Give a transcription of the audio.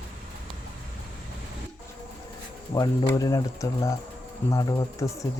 വണ്ടൂരിനടുത്തുള്ള നടുവത്ത് സ്ഥിതി.